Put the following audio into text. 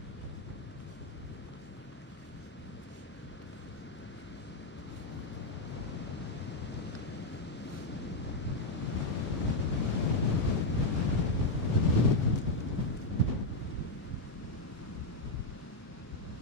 (no speech)